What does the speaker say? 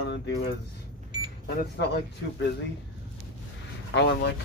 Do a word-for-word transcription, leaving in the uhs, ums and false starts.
To do is, when it's not like too busy, I want like.